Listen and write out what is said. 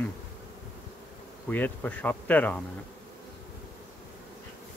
Puiet pe 7 rame.